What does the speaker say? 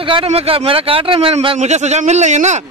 मेरा काट रहे, मुझे सजा मिल रही है ना।